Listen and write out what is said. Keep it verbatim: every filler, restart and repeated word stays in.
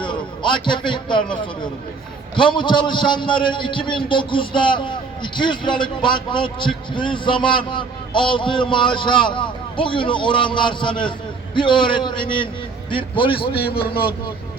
A K P iktidarına soruyorum. Kamu çalışanları iki bin dokuzda iki yüz liralık banknot çıktığı zaman aldığı maaşa bugünü oranlarsanız bir öğretmenin, bir polis memurunun,